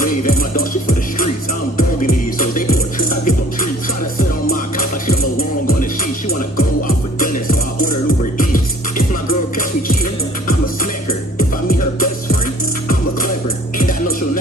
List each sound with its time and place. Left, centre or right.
0.0 s music: left
1.8 s music: left
8.4 s music: left
11.1 s music: left
13.7 s music: left